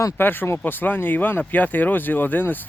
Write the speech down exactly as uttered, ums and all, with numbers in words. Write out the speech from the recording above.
В першому посланні Івана, п'ятий розділ, одинадцятий.